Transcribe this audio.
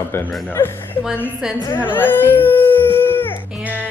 Jump in right now. One since you had Alessi. And